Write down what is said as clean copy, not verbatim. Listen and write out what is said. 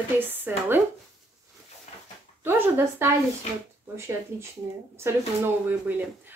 Это из Селлы. Тоже достались, вот вообще отличные, абсолютно новые были.